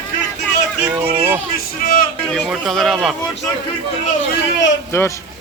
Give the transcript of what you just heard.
40 lira, Oo. 70 lira. Yumurtalara bak. Yumurta 40 lira, buyurun. Dur.